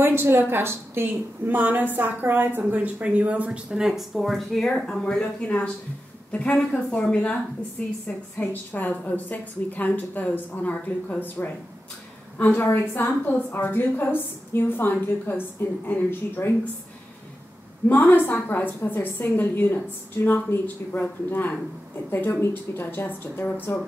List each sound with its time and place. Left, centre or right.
0.0 s a woman's voice: right; by 12.6 s left
12.6 s a woman's voice: left
17.8 s a woman's voice: left